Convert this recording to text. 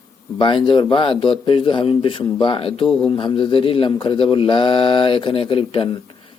বাইন জবর বা, দত পেশ দু, হামিম পেশ হুম, বা দু হুম, হামজা জেরি, লাম খারা জবর লা, এখানে একালিফ টান।